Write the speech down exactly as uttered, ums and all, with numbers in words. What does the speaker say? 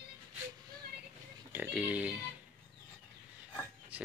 Jadi.